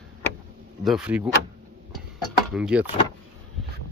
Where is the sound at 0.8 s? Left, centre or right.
Centre.